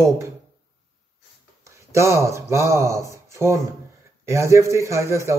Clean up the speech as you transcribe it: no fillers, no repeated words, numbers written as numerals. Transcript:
Das war's von RSFC Kaiserslautern.